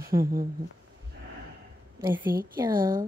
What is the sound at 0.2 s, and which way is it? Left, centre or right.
Speech, right.